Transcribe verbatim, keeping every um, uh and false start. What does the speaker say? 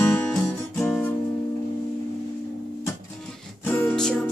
Ku coba.